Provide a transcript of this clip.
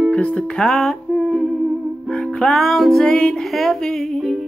'Cause the cotton clouds ain't heavy.